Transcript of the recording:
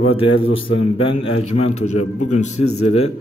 Merhaba değerli dostlarım, ben Ercüment Hoca. Bugün sizlere